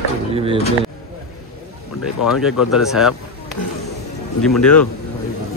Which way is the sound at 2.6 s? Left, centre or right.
Centre.